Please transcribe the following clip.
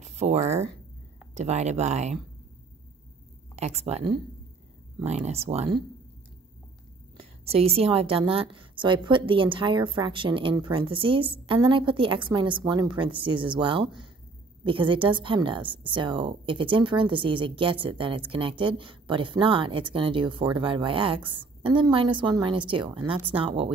4 divided by x button minus 1. So you see how I've done that? So I put the entire fraction in parentheses, and then I put the x minus 1 in parentheses as well, because it does PEMDAS. So if it's in parentheses, it gets it that it's connected, but if not, it's going to do 4 divided by x, and then minus 1 minus 2, and that's not what we